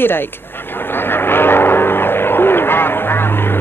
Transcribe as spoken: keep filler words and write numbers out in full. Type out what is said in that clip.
Headache.